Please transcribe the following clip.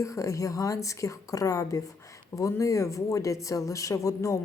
Гігантських крабів. Вони водяться лише в одному.